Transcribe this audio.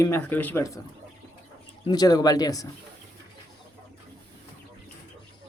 ডিম আজকে বেশি পারছো। নিচে দেখো বালতি আছে।